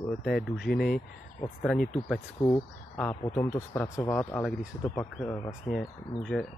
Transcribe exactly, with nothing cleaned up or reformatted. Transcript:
té dužiny, odstranit tu pecku a potom to zpracovat, ale když se to pak vlastně může